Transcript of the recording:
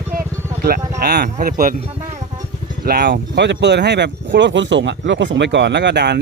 ละเขาจะเปิด พม่าเหรอคะ ลาวเขาจะเปิดให้แบบรถขนส่งอะรถขนส่งไปก่อนแล้วก็ด่าน